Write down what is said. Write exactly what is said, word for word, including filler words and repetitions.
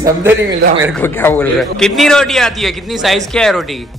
शब्द नहीं मिल रहा मेरे को, क्या बोल रहे हैं। कितनी रोटी आती है, कितनी साइज क्या है रोटी?